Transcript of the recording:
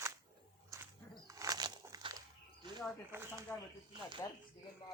Yun natin, pag isang gamit, ito na, charge. Di ka.